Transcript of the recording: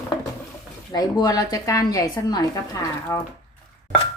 ไหลบัวเราจะก้านใหญ่สักหน่อยก็ผ่าเอา